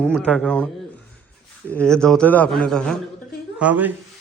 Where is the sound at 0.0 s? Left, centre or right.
Centre.